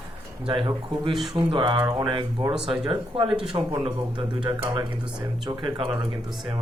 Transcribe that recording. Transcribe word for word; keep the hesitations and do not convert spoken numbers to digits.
যাই হোক, খুবই সুন্দর আর অনেক বড় সাইজের কোয়ালিটি সম্পন্ন কবুতর। দুইটার কালার কিন্তু সেম, চোখের কালারও কিন্তু সেম।